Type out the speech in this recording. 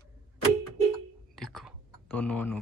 देखो दोनों।